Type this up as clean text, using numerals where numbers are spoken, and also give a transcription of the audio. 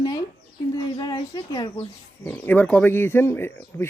নেই, কিন্তু এবার এসে কেয়ার করছি। এবার কবে গিয়েছেন অফিস?